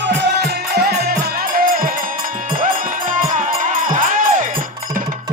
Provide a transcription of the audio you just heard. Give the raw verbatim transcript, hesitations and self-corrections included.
ఏయ్!